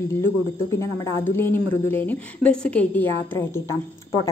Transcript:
Bill കൊടുത്തു. പിന്നെ നമ്മുടെ അതുലേനും മൃദുലേനും ബസ് കയറ്റി യാത്രയാക്കിയിട്ടാണ്. പോട്ടെ.